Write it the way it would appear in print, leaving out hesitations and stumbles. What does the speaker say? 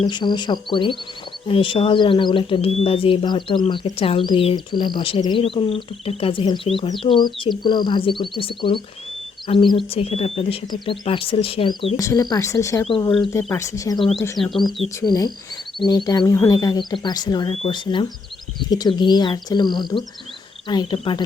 অনেক সময় শখ করে সহজ রান্নাগুলো একটা ডিম ভাজি বা হয়তো মাকে চাল ধুয়ে চুলায় বসাই দেয়, এরকম টুকটাক কাজে হেল্পিং করে। তো চিপগুলোও ভাজি করতেছে করুক। আমি হচ্ছে এখানে আপনাদের সাথে একটা পার্সেল শেয়ার করি। আসলে পার্সেল শেয়ার করবো বলতে পার্সেল শেয়ার করবো তো সেরকম কিছুই নাই, মানে এটা আমি অনেক আগে একটা পার্সেল অর্ডার করছিলাম, কিছু ঘি আর ছিল মধু আর একটা পাটা।